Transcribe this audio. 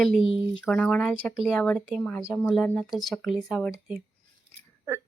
चकली कोणाकोणाला चकली आवडते? माझ्या मुलांना तर चकलीच आवडते.